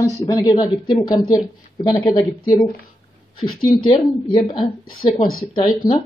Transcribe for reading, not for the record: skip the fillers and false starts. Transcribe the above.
يبقى أنا كده جبت له كام term؟ يبقى أنا كده جبت له 15 term. يبقى ال sequence بتاعتنا.